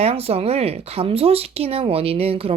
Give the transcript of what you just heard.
다양성을 감소시키는 원인은 그럼